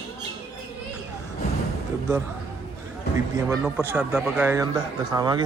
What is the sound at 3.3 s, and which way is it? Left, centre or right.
Speech, centre.